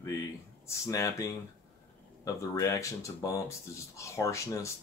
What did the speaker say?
The snapping of the reaction to bumps, the just harshness.